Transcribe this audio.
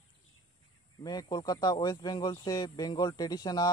मैं कोलकाता वेस्ट बंगाल से बंगाल ट्रेडिशनल।